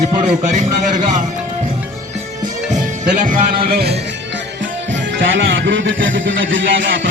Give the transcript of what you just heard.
ఇప్పుడు కరీంనగర్ గా తెలంగాణలో చాలా అభివృద్ధి చెందుతున్న జిల్లాగా.